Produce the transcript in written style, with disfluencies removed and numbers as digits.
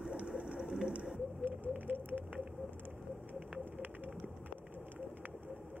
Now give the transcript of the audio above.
(no speech)